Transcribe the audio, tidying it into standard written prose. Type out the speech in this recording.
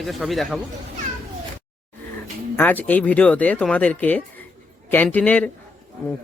সবই দেখাবো। আজ এই ভিডিওতে তোমাদেরকে ক্যান্টিনের।